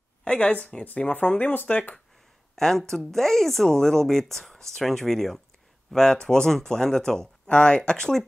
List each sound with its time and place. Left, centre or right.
0.2 s a woman's voice: left
2.5 s speech: centre